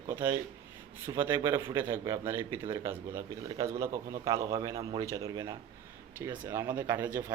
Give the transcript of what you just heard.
কোথায় সোফাতে একবারে ফুটে থাকবে আপনার এই পিতলের কাজগুলো। পিতলের কাজগুলো কখনো কালো হবে না, মরিচা ধরবে না, ঠিক আছে। আর আমাদের কাঠের যে